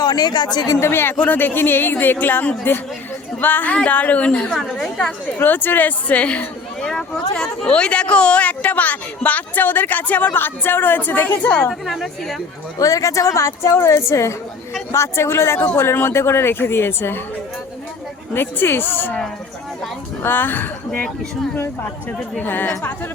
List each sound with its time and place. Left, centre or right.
0.0 s speech: left
0.8 s a woman's voice: left
4.5 s a woman's voice: centre
5.4 s speech: left
11.7 s speech: centre
12.8 s a woman's voice: left
18.3 s speech: left
20.2 s speech: left
22.4 s speech: left